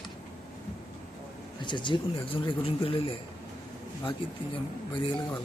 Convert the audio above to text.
আচ্ছা, যে কোনো একজন রেকর্ডিং করে নিলে বাকি তিনজন বাইরে গেলে ভালো।